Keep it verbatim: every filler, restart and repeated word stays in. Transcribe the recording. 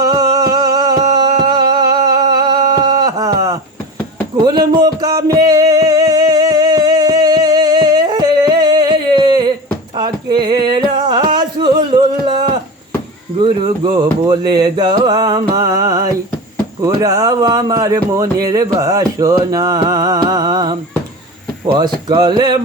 কোন মোকামে থাকে রাসুলুল্লাহ? গুরু গো, বলে দাও আমায়, পুরাও আমার মনের বাসনা। পস্কলে।